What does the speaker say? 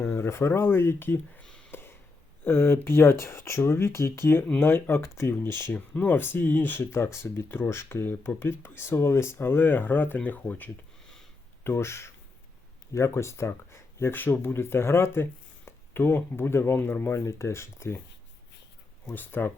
Реферали, які 5 чоловік, які найактивніші. Ну, а всі інші так собі трошки попідписувались, але грати не хочуть. Тож, якось так. Якщо будете грати, то буде вам нормальний кеш іти. Ось так.